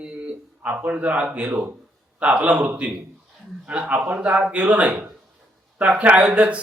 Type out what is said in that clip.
आपण जर आत गेलो तर आपला मृत्यू होईल आणि आपण जर आत गेलो नाही तर अख्ख्या अयोध्येत.